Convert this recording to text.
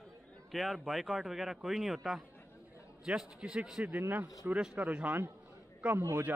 कि यार बाइकाट वगैरह कोई नहीं होता, जस्ट किसी किसी दिन ना टूरिस्ट का रुझान कम हो जाता।